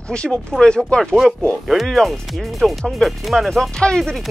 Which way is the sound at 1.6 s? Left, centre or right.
Centre.